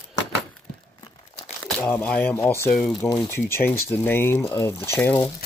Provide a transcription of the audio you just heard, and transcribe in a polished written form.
I am also going to change the name of the channel.